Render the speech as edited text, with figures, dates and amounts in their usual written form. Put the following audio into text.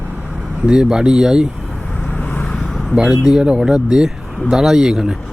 দিয়ে বাড়ি যাই, বাড়ির দিকে একটা অর্ডার দিয়ে দাঁড়াই এখানে।